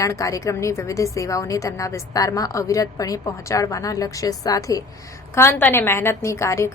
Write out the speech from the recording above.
કાર્યક્રમની વિવિધ સેવાઓને તેમના વિસ્તારમાં અવિરતપણે પહોંચાડવાના લક્ષ્ય સાથે ખંત અને મહેનતની કાર્ય.